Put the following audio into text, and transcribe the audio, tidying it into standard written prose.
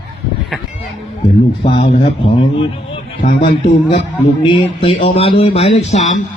เป็นลูกฟาวล์นะครับของ ทางบ้านตูมครับลูกนี้เตะออกมาโดยหมายเลข3